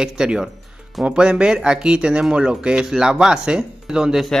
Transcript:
Exterior. Como pueden ver, aquí tenemos lo que es la base, donde se